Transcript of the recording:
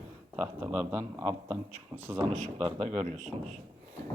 Tahtalardan alttan sızan ışıkları da görüyorsunuz.